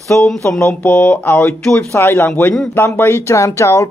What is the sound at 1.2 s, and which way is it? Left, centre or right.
Speech, left.